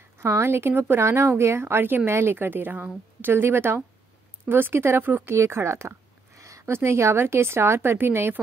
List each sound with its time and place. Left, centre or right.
0.2 s a woman's voice: right